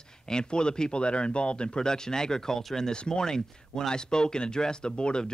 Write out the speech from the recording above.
and for the people that are involved in production agriculture. And this morning, when I spoke and addressed the Board of